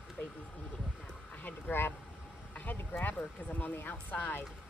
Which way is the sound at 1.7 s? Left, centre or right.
Left.